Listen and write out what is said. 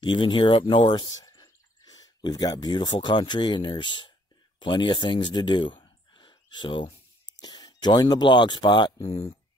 Even here up north, we've got beautiful country and there's plenty of things to do. So join the blog spot and